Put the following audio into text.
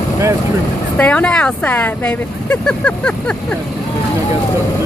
That's true. Stay on the outside, baby.